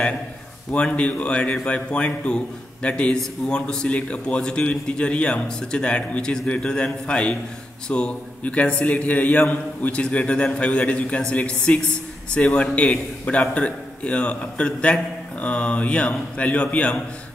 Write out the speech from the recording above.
1 divided by 0.2, that is, we want to select a positive integer m such that which is greater than 5. So you can select here m which is greater than 5, that is, you can select 6, 7, 8, but after that m, value of m,